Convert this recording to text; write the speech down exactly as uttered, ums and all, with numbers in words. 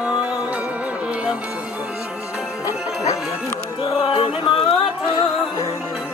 L'amour, le drame matin.